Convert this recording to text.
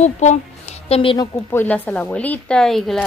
Ocupo. También ocupo hilaza la abuelita,